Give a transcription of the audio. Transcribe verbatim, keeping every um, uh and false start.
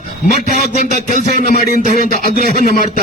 ಮಟ್ಟ ಹಾಕುವಂತ ಕೆಲಸವನ್ನ ಮಾಡಿ ಅಂತ ಹೇಳುವಂತ ಆಗ್ರಹವನ್ನ ಮಾಡ್ತಾ.